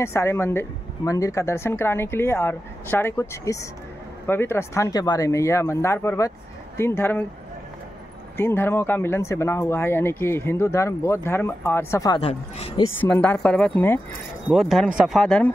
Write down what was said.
सारे मंदिर का दर्शन कराने के लिए और सारे कुछ इस पवित्र स्थान के बारे में। यह मंदार पर्वत तीन धर्मों का मिलन से बना हुआ है, यानी कि हिंदू धर्म, बौद्ध धर्म और सफा धर्म। इस मंदार पर्वत में बौद्ध धर्म, सफा धर्म।